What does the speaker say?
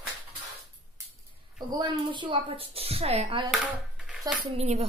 Ogółem musi łapać 3, ale to czasem mi nie wychodzi.